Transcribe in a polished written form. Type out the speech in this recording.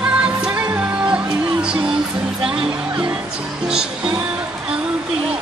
在我遇见存在，那就是 LOV。